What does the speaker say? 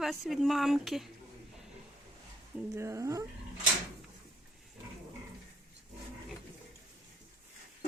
Вас від мамки. Да.